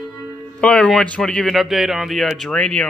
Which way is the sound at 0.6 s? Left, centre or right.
Centre.